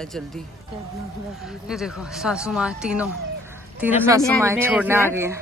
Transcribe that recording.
जल्दी। ये देखो सासू माँ, तीनों सासू माँ छोड़ने आ गई हैं।